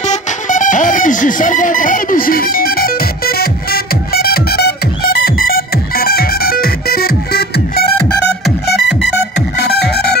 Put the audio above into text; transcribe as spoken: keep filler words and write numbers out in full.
Her bir şey Serkan, her bir şey.